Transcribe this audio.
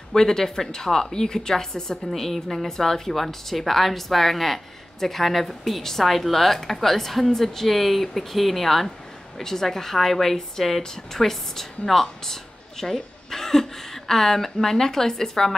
with a different top. You could dress this up in the evening as well if you wanted to, but I'm just wearing it as a kind of beachside look. I've got this Hunza G bikini on, which is like a high-waisted twist knot shape. My necklace is from my